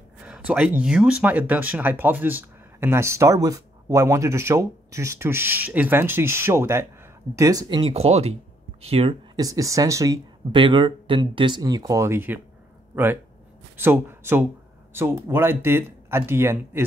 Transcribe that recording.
So I use my induction hypothesis and I start with what I wanted to show to eventually show that this inequality here is essentially bigger than this inequality here, right? So what I did at the end is